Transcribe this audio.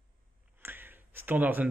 Standard.